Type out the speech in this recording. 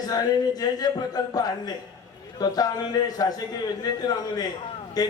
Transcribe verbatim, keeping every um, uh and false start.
राणेंनी जे जे प्रकल्प आणले, स्वतः आणू नये, शासकीय योजनेतून आणू नये, ते.